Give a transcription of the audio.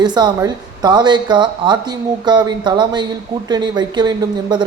பேசாமல் தவெக அதிமுகவின் தலைமையில் கூட்டணி வைக்க வேண்டும்.